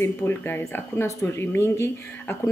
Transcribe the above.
Simple, guys, hakuna story mingi, hakuna.